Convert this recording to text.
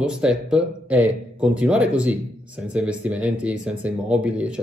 Step è continuare così, senza investimenti, senza immobili, eccetera.